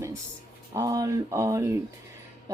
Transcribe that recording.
All.